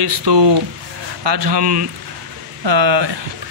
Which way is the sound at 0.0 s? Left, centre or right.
Right.